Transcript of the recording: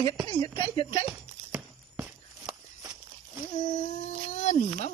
เห็ดไข่เห็ดไข่เห็ดไข่ เออนี่มา